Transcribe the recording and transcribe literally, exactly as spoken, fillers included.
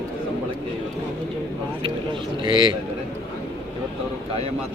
ಸಂಬಳಕ್ಕೆ ಇವತ್ತು ಅವರು ಸೇವೆಯನ್ನು ಸಲ್ಲಿಸ್ತಾ ಇದ್ದಾರೆ. ಇವತ್ತು ಅವರು ಕಾಯಂ.